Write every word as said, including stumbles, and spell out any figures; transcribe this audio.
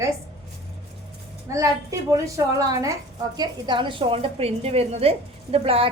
നല്ല അടിപൊളി ഷോളാണ്. ഓക്കെ, ഇതാണ് ഷോളിന്റെ പ്രിന്റ് വരുന്നത്. ഇത് ബ്ലാക്ക്.